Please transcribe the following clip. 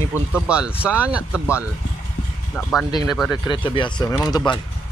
Ini pun tebal, sangat tebal. Nak banding daripada kereta biasa, memang tebal.